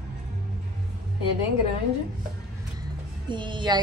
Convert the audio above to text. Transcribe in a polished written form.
Ele é bem grande. E aí